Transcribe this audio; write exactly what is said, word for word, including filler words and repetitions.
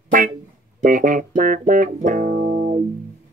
(no speech)